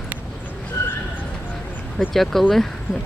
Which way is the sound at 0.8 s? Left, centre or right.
Left.